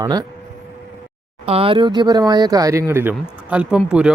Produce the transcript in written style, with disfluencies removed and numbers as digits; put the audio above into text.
ആരോഗ്യപരമായ കാര്യങ്ങളിലും അല്പം.